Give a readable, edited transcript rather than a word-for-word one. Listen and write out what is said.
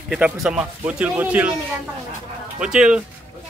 Kita bersama bocil-bocil. Bocil.